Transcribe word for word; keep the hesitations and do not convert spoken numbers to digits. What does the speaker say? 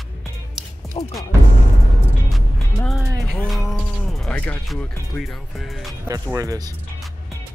Oh God. Nice. Oh, I got you a complete outfit. You have to wear this.